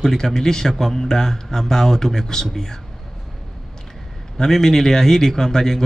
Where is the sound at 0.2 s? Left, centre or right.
Centre.